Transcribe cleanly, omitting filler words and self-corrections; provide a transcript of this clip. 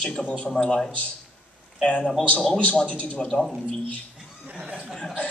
Inextricable from our lives. And I've also always wanted to do a dog movie.